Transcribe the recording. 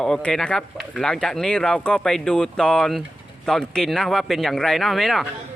โอเคนะครับ หลังจากนี้เราก็ไปดูตอนกินนะว่าเป็นอย่างไรเนาะไหมเนาะ